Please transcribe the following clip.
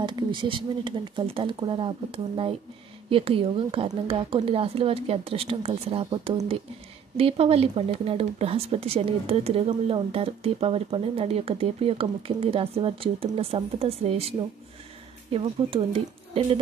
వారికి విశేషమైనటువంటి ఫలితాలు కూడా రాబోతూ ఉన్నాయి. ఈ యొక్క యోగం కారణంగా కొన్ని రాశుల వారికి అదృష్టం కలిసి రాబోతుంది. దీపావళి పండుగ నాడు బృహస్పతి శని ఇద్దరు తిరోగమంలో ఉంటారు. దీపావళి పండుగ నాడు యొక్క దీప యొక్క ముఖ్యంగా ఈ రాశి వారి జీవితంలో సంపద శ్రేయస్సును ఇవ్వబోతుంది. రెండు.